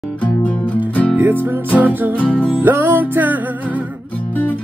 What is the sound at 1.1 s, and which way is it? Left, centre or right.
Music, right.